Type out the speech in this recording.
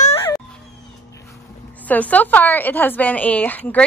So far it has been a great